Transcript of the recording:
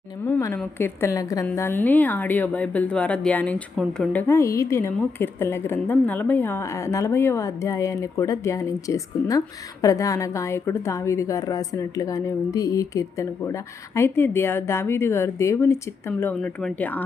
దినము మనము కీర్తనల గ్రంథాలని ఆడియో బైబిల్ ద్వారా ధ్యానించుకుంటుండగా ఈ దినము కీర్తనల గ్రంథం 40వ అధ్యాయాన్ని కూడా ధ్యానించేసుకుందాం. ప్రధాన గాయకుడు దావీదు గారు రాసినట్లుగానే ఉంది ఈ కీర్తన కూడా. అయితే దావీదు గారు దేవుని చిత్తంలో ఉన్నటువంటి